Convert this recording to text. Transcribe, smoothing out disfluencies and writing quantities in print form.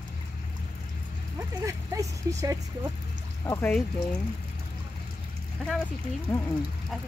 Ba't ski shorts ko? Okay, game. Kasama si Tin? Mm-mm. Ah,